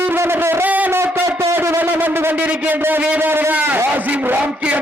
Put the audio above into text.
ஒரே நோக்கத்தோடு வலம் வந்து கொண்டிருக்கின்ற வீரர்கள். வாசிம் ராம்கி.